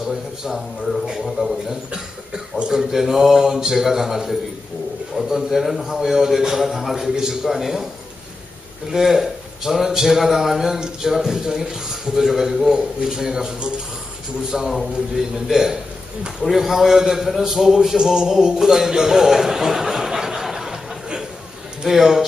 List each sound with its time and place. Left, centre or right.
0.4 s a man's voice: centre
8.9 s a man's voice: centre